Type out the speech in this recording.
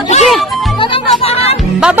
Sige. Baba.